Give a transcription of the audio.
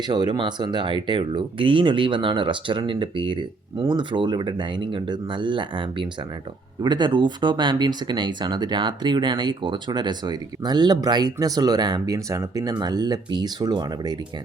ഒരു മാസം എന്തോ ആയിട്ടേ ഉള്ളൂ. ഗ്രീൻ ഒലീവ് എന്നാണ് റെസ്റ്റോറൻറ്റിന്റെ പേര്. 3 ഫ്ലോറിൽ ഇവിടെ ഡൈനിങ് ഉണ്ട്. നല്ല ആംബിയൻസ് ആണ് കേട്ടോ. ഇവിടുത്തെ roof top ambience ഒക്കെ നൈസാണ്. അത് രാത്രി ഇവിടെ ആണെങ്കിൽ കുറച്ചുകൂടെ രസമായിരിക്കും. നല്ല ബ്രൈറ്റ്നസ് ഉള്ള ഒരു ആംബിയൻസ് ആണ്. പിന്നെ നല്ല പീസ്ഫുള്ളുമാണ് ഇവിടെ ഇരിക്കാൻ.